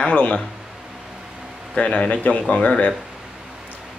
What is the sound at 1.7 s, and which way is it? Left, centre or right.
Speech, left.